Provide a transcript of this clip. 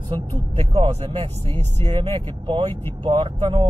Sono tutte cose messe insieme che poi ti portano.